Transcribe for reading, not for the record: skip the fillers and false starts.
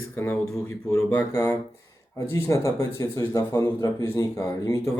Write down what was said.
Z kanału 2,5 Robaka, a dziś na tapecie coś dla fanów drapieżnika. Limitowana.